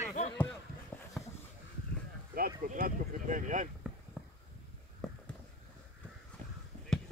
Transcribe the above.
Kratko, kratko pripremi, ajmo.